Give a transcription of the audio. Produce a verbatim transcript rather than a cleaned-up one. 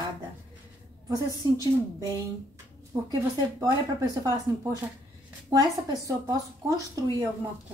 Você se sentindo bem, porque você olha pra pessoa e fala assim, poxa, com essa pessoa eu posso construir alguma coisa.